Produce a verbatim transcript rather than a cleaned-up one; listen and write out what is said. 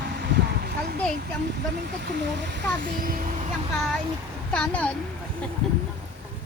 Kalde, ang gamin ko sumurot ka, di ang ka kanan.